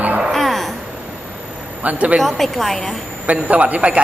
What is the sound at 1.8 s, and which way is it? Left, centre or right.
Speech, right.